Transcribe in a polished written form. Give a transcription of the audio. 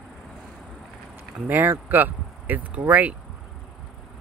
America is great.